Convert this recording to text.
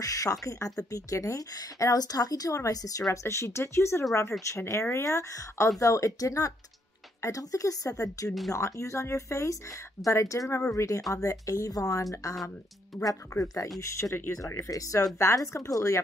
Shocking at the beginning, and I was talking to one of my sister reps and she did use it around her chin area, although it did not, I don't think it said that do not use on your face, but I did remember reading on the Avon rep group that you shouldn't use it on your face. So that is completely up